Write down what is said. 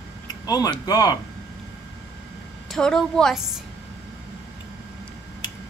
Oh my god. Total wuss.